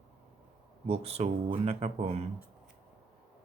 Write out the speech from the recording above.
บวก0นะครับผม